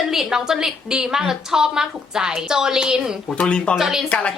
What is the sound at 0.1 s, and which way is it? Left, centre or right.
A woman's voice, centre.